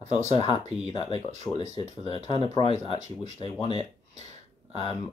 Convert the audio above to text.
I felt so happy that they got shortlisted for the Turner Prize. I actually wish they won it.